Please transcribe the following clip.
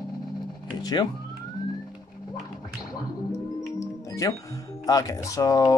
Hit you. Thank you. Okay, so